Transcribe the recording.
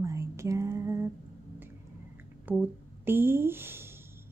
My God. Putih.